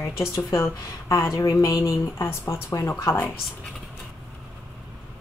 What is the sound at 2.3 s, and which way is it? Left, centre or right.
Speech, left.